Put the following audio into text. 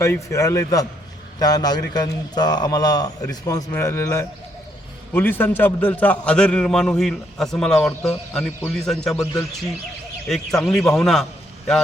काही फिरायला येतात त्या नागरिकांचा आम्हाला रिस्पॉन्स मिळालेला आहे. पोलिसांच्याबद्दलचा आदर निर्माण होईल असं मला वाटतं आणि पोलिसांच्याबद्दलची एक चांगली भावना या.